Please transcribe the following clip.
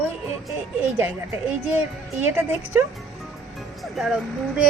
এই জায়গাটা, এই যে ইয়েটা দেখছো, দাঁড়াও দূরে।